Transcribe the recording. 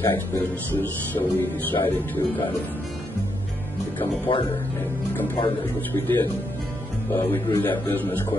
Tax businesses, so we decided to kind of become a partner and become partners, which we did. We grew that business quite